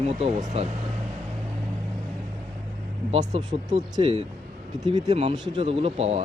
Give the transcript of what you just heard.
মতো অবস্থা আর কি। বাস্তব সত্য হচ্ছে, পৃথিবীতে মানুষের যতগুলো পাওয়ার।